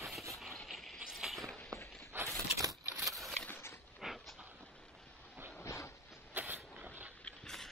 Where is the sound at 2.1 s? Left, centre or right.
Right.